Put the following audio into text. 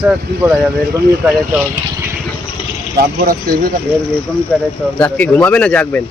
কী করা যাবে, এরকমই কাটাতে হবে। রাতভর আজকে এইভাবে কাটবে? এরকমই কাটাতে হবে। রাতকে ঘুমাবে না জাগবেন?